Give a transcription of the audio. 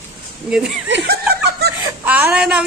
ये आ रहा है ना।